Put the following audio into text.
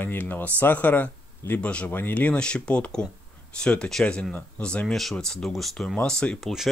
Ванильного сахара, либо же ванилина щепотку. Все это тщательно замешивается до густой массы и получается.